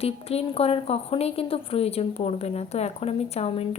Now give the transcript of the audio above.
Deep clean করার কখনোই কিন্তু প্রয়োজন পড়বে না। তো এখন আমি চাউমিনটা